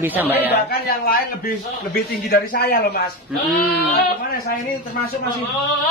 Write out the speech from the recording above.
Bisa, Mbak, ya. Bahkan yang lain lebih tinggi dari saya loh, Mas. Gimana saya ini termasuk masih.